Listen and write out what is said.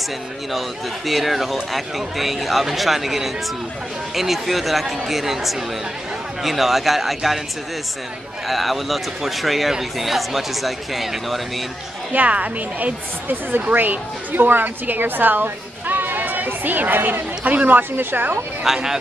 And you know, the theater, the whole acting thing. I've been trying to get into any field that I can get into, and you know, I got into this, and I would love to portray everything as much as I can. You know what I mean? Yeah, I mean, this is a great forum to get yourself seen. I mean, have you been watching the show? I have.